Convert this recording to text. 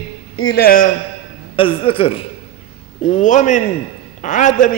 إلى الذكر، ومن عدم.